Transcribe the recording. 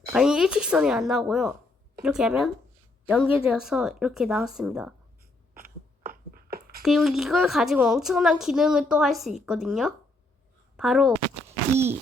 아니, 일직선이 안 나오고요. 이렇게 하면 연결되어서 이렇게 나왔습니다. 그리고 이걸 가지고 엄청난 기능을 또 할 수 있거든요. 바로 이